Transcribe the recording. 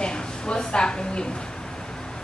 Down. What's stopping you?